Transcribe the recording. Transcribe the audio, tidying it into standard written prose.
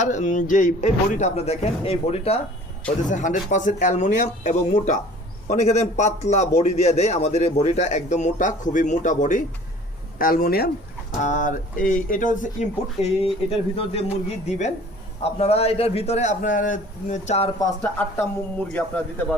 যে এই বডিটা আপনি দেখেন, এই বডিটা হচ্ছে 100% অ্যালুমিনিয়াম এবং মোটা। অনেকে দেখেন পাতলা বডি দিয়ে দেয়, আমাদের এই বডিটা একদম মোটা, খুবই মোটা বডি, অ্যালুমিনিয়াম। আর এটা হচ্ছে ইনপুট, এটার ভিতর দিয়ে মুরগি দিবেন আপনারা। এটার ভিতরে আপনার 4, 5টা, 8টা মুরগি আপনারা দিতে পারবেন।